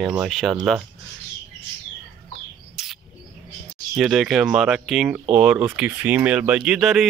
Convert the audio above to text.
माशाअल्लाह। ये देखें हमारा किंग और उसकी फीमेल भाई, जिधर ही।